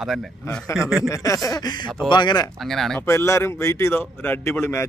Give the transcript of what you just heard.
അതന്നെ. അപ്പൊ അങ്ങനെയാണ്. അപ്പൊ എല്ലാരും വെയിറ്റ് ചെയ്തോ, ഒരു അടിപൊളി മാച്ച്.